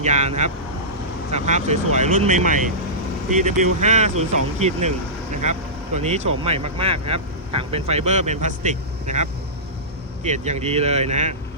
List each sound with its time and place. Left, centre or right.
0.0 s speech: right
10.2 s speech: right